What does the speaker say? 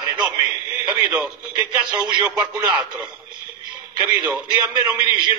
Non me, capito? Che cazzo lo usi con qualcun altro? Capito? Di a me non mi dici.